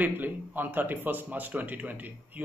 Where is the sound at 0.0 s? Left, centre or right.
Right.